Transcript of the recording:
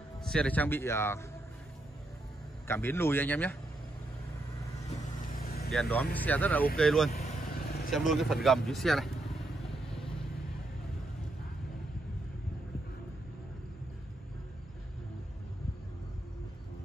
Xe được trang bị cảm biến lùi anh em nhé. Đèn đóm chiếc xe rất là ok luôn. Xem luôn cái phần gầm chiếc xe này.